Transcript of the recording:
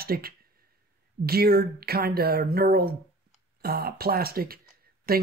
Geared kind of knurled plastic thing.